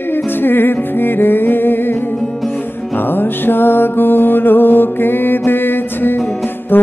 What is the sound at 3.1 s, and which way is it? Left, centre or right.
Music, left.